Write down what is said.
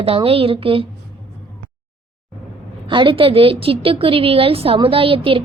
தாங்க இருக்கு. அடுத்தது சிட்டுக்குருவிகள் சமுதாயத்திற்கு.